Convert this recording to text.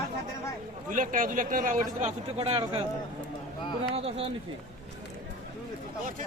2 লাখ টাকা, 2 লাখ টাকা। ওইটা তো 62 কটা আর আছে। 10,000 নিচে।